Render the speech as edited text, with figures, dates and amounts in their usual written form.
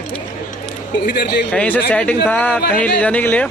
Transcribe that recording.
कहीं से सेटिंग था कहीं ले जाने के लिए।